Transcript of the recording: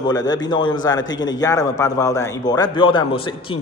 Bo'ladi. Binoyimizni tagini yarmi podvaldan iborat. Bu yoqdan bo'lsa ikkinchi.